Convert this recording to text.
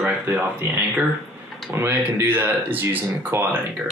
Directly off the anchor. One way I can do that is using a quad anchor.